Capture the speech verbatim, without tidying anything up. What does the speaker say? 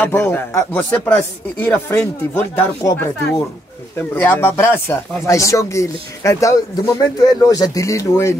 Tá bom, você para ir à frente, vou lhe dar cobra de ouro. É a abraça, a xonguile. Então, do momento é loja de Lilo.